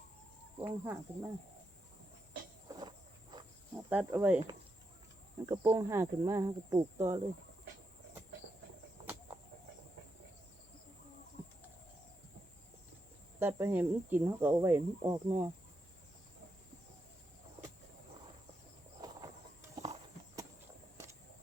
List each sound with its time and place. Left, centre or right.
0.6 s speech: centre
2.6 s a sound: centre
3.3 s cricket: centre
5.5 s speech: centre
13.4 s speech: centre
19.7 s horse: right